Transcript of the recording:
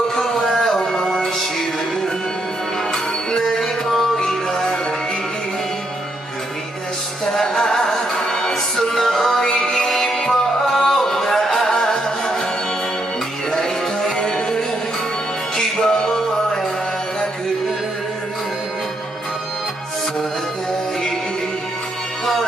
僕は思い知る。何もいらない。踏み出したその一歩が未来という希望を描く。それでいい。ほら。